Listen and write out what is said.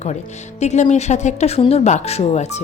করে। দেখলাম এর সাথে একটা সুন্দর বাক্সও আছে।